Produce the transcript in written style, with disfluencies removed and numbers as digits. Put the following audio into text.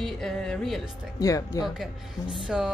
Realistic. Yeah. Okay. So.